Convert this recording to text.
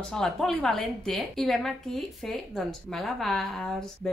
Sala polivalente i vam aquí fer, doncs, malabars,